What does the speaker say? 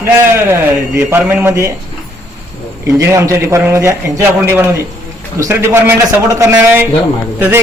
आपल्या डिपार्टमेंटमध्ये, इंजिनिअरिंग आमच्या डिपार्टमेंटमध्ये, यांच्या आपण डिपार्टमेंटमध्ये दुसऱ्या डिपार्टमेंटला सपोर्ट करणार आहे. त्याचं.